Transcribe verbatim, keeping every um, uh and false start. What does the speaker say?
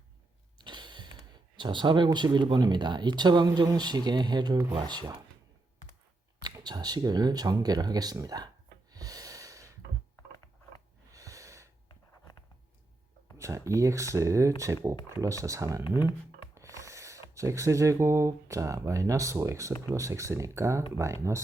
자, 사백오십일 번입니다. 이 차 방정식의 해를 구하시오. 자, 식을 전개를 하겠습니다. 자, 이엑스 제곱 플러스 삼은 자, x제곱, 자, 마이너스 오엑스 플러스 x니까 마이너스.